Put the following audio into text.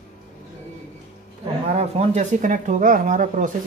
तो हमारा फ़ोन जैसे ही कनेक्ट होगा हमारा प्रोसेस।